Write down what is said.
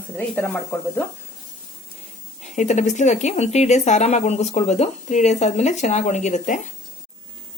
ಈ ಥರ ಮಾಡ್ಕೊಳ್ಬೋದು. ಈ ಥರ ಬಿಸಿಲಿಗೆ ಹಾಕಿ ಒಂದು 3 ಡೇಸ್ ಆರಾಮಾಗಿ ಒಣಗಿಸ್ಕೊಳ್ಬೋದು. 3 ಡೇಸ್ ಆದಮೇಲೆ ಚೆನ್ನಾಗಿ ಒಣಗಿರುತ್ತೆ.